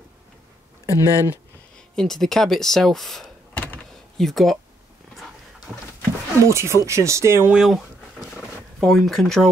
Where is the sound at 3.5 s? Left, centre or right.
Left.